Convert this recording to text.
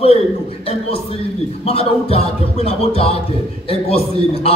Kwenu enkosini, mangabe udade ube nabodade enkosini.